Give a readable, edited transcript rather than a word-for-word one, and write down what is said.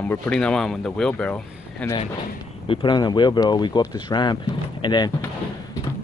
We're putting them on the wheelbarrow, and then we put on the wheelbarrow, we go up this ramp, and then